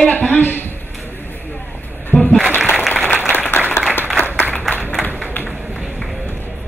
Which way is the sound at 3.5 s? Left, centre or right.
Left.